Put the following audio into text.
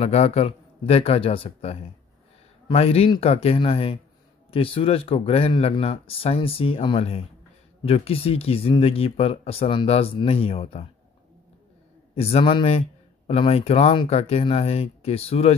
लगाकर देखा जा सकता है। माहिरीन का कहना है कि सूरज को ग्रहण लगना साइंसी अमल है जो किसी की ज़िंदगी पर असरअंदाज नहीं होता। इस ज़मन में उलमाए किराम का कहना है कि सूरज।